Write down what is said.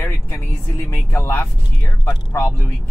It can easily make a left here, but probably we